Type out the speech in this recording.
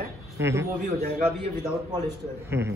तो वो भी हो जाएगा। अभी ये विदाउट पॉलिस्टर है।